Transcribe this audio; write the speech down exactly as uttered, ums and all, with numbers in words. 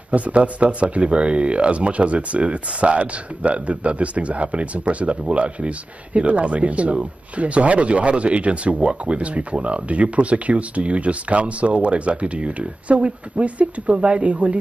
That's, that's, that's actually very, as much as it's, it's sad that, that these things are happening, it's impressive that people are actually, you know, coming into. Yes. So how does your, how does your agency work with these people now? Do you prosecute? Do you just counsel? What exactly do you do? So we, we seek to provide a holistic